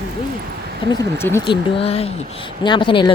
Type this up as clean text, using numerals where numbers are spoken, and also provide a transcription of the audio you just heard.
อุ้ยเขามีขนมจีนให้กินด้วย งานพัฒนา